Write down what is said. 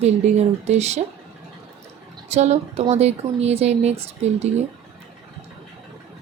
বিল্ডিংয়ের উদ্দেশ্যে। চলো তোমাদেরকেও নিয়ে যাই নেক্সট বিল্ডিংয়ে।